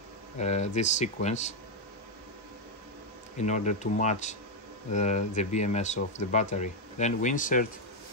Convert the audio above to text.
this sequence in order to match the BMS of the battery. Then we insert